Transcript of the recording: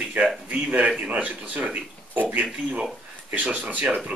Vivere in una situazione di obiettivo e sostanziale.